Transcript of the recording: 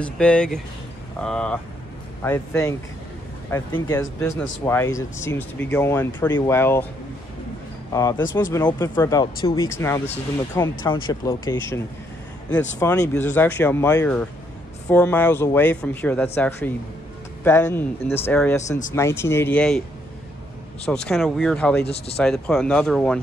Is big. I think as business-wise, it seems to be going pretty well. This one's been open for about 2 weeks now. This is the Macomb Township location. And it's funny because there's actually a Meijer 4 miles away from here that's actually been in this area since 1988. So it's kind of weird how they just decided to put another one.